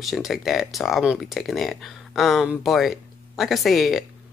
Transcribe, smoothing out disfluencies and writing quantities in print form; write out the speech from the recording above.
Shouldn't take that, so I won't be taking that. But like I said,